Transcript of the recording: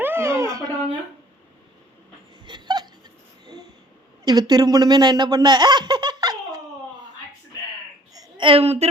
இங்க வாங்க, அப்பாட்ட வாங்க. இவ திரும்பணுமே, நான் என்ன பண்ணேன்? திரும்ப.